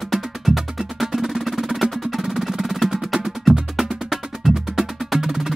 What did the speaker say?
(no speech)